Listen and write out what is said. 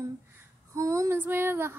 Home is where the